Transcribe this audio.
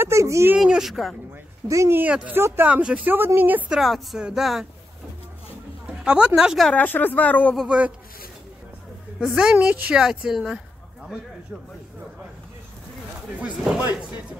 Это денежка. Да нет, все там же, все в администрацию, да. А вот наш гараж разворовывают. Замечательно. А мы Вы занимаетесь этим.